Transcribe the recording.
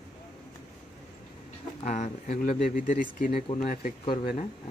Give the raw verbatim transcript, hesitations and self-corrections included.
আর এগুলো বেবিদের স্কিনে কোনো এফেক্ট করবে না।